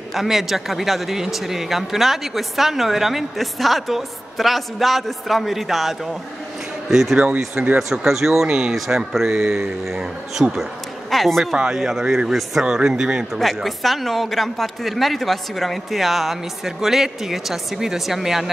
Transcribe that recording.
A me è già capitato di vincere i campionati, quest'anno veramente è stato strasudato e strameritato. E ti abbiamo visto in diverse occasioni, sempre super. Come fai ad avere questo rendimento così alto? Quest'anno gran parte del merito va sicuramente a mister Goletti, che ci ha seguito sia a me e a Anna.